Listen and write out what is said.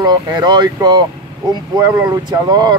Heroico, un pueblo luchador.